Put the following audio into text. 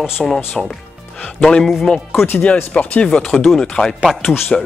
Dans son ensemble. Dans les mouvements quotidiens et sportifs, votre dos ne travaille pas tout seul.